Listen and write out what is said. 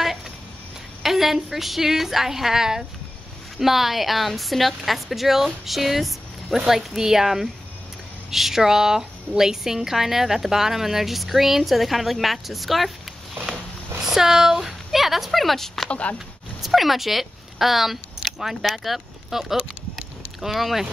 And then for shoes, I have my Sanuk Espadrille shoes with like the straw lacing kind of at the bottom, and they're just green, so they kind of like match the scarf. So yeah, that's pretty much, oh god, that's pretty much it. Wind back up. Oh, going the wrong way.